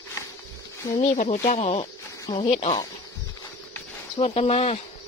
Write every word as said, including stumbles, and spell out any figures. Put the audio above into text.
ไม่มีผัดหูจักหมูหมูเฮ็ดออก ชวนกันมา